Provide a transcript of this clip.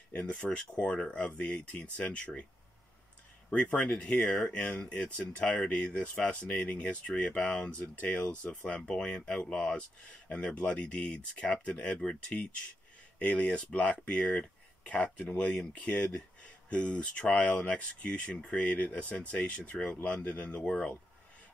in the first quarter of the 18th century. Reprinted here in its entirety, this fascinating history abounds in tales of flamboyant outlaws and their bloody deeds. Captain Edward Teach, alias Blackbeard, Captain William Kidd, whose trial and execution created a sensation throughout London and the world.